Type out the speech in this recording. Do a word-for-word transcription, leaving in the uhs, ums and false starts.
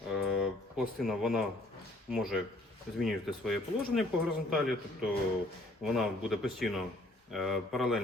Е, Пластина, вона може змінювати своє положення по горизонталі, тобто вона буде постійно е, паралельно.